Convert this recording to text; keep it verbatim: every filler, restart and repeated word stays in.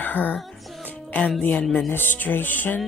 Her and the administration.